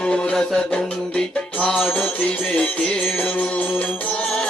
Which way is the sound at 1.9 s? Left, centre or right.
Left.